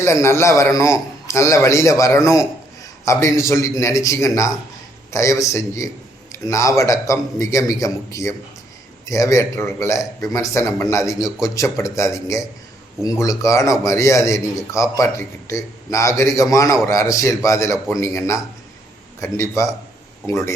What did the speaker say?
நல்லா வரணும், நல்ல வழியில் வரணும் அப்படின்னு சொல்லிட்டு நினச்சிங்கன்னா தயவு செஞ்சு நாவடக்கம் மிக மிக முக்கியம். தேவையற்றவர்களை விமர்சனம் பண்ணாதீங்க, கொச்சப்படுத்தாதீங்க. உங்களுக்கான மரியாதையை நீங்கள் காப்பாற்றிக்கிட்டு நாகரிகமான ஒரு அரசியல் பாதையில் போனீங்கன்னா கண்டிப்பாக உங்களுடைய.